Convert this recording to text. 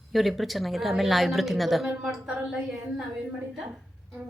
ಇವರಿಬ್ರು ಚೆನ್ನಾಗಿದೆ, ಆಮೇಲೆ ನಾವಿಬ್ರು ತಿನ್ನೋದು. ಮಾಡ್ತಾರಲ್ಲ, ಏನ್ ನಾವೇನ್ ಮಾಡಿದ್ದ?